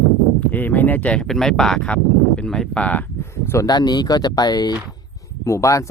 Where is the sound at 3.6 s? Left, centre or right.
Left.